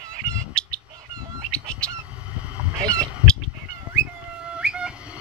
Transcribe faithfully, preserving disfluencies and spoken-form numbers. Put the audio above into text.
Take it.